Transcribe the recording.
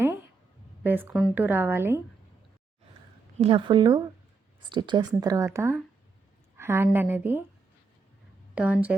వేసుకుంటూ రావాలి. ఇలా ఫుల్ స్టిచ్ చేసిన తర్వాత హ్యాండ్ అనేది టర్న్.